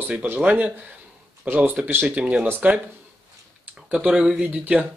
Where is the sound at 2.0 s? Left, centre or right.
Right.